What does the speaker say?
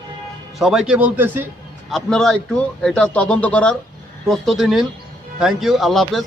সবাইকে বলতেছি, আপনারা একটু এটা তদন্ত করার প্রস্তুতি নিন। Thank you, আল্লাহ হাফেজ।